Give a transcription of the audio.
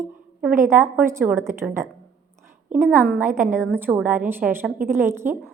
ഇവിടെ ഇതാ ഒഴിച്ചു കൊടുത്തിട്ടുണ്ട്. ഇനി നന്നായി തന്നെ ഇതൊന്ന് ചൂടാറിയതിന് ശേഷം ഇതിലേക്ക്